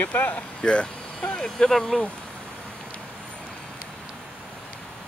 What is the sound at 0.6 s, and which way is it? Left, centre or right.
Speech, left.